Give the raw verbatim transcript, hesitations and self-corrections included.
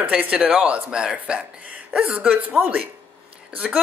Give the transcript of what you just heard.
Don't taste it at all, as a matter of fact. This is a good smoothie. It's a good